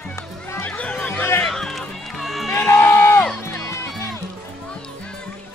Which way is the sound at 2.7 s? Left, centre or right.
Left.